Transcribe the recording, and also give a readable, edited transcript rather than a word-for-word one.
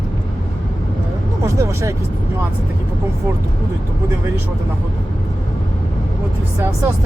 Ну, можливо, ще якісь тут нюанси такі по комфорту будуть, то будемо вирішувати на ходу. От і все. Все.